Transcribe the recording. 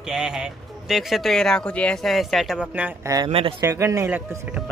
क्या है। देख सकते हो ये रहा कुछ ऐसा है सेटअप अपना। मेरा सेकंड नहीं लगता सेटअप।